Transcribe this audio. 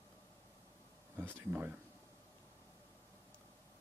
Das ist die neue.